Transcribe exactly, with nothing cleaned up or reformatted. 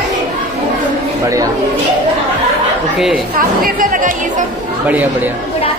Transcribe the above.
बढ़िया। ओके, आपको कैसा लगा ये सब? बढ़िया बढ़िया।